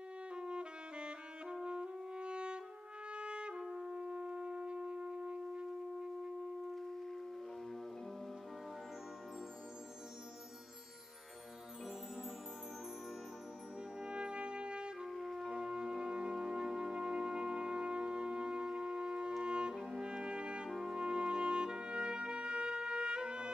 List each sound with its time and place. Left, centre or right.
0.3 s music: right
3.1 s trumpet: right
3.6 s music: centre
3.9 s shofar: right
13.9 s brass instrument: right
15.0 s music: centre
15.5 s wind instrument: right
16.0 s music: right
19.4 s brass instrument: right
19.9 s music: right
20.7 s brass instrument: centre
21.0 s brass instrument: right
21.6 s trumpet: right